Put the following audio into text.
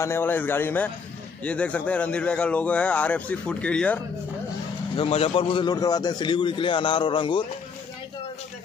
आने वाला है इस गाड़ी में। ये देख सकते हैं रणधीर भैया का लोगो है, RFC food carrier, जो मुजफ्फरपुर से लोड करवाते हैं सिलीगुड़ी के लिए अनार और अंगूर।